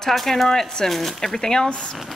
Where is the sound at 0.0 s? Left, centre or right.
Centre.